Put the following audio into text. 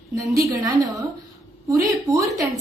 नंदीगणानं पुरेपूर त्यांचा.